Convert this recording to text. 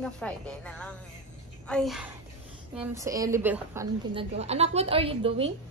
Na Friday na lang. Ay, ngayon si Ellie, anong ginagawa? Anak, what are you doing?